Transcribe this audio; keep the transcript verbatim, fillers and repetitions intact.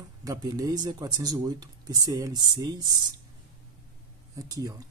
H P Laser quatrocentos e oito P C L seis. Aqui, ó.